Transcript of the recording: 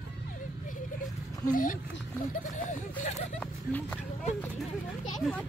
Chán quá.